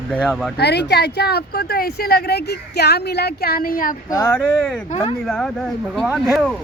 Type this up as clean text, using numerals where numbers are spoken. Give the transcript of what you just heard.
दया बाटे। अरे चाचा, आपको तो ऐसे लग रहा है कि क्या मिला क्या नहीं आपको. अरे धन्यवाद है भगवान है.